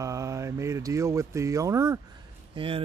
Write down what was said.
I made a deal with the owner, and